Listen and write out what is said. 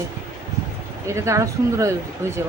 এটা তো আরো সুন্দর হয়েছে।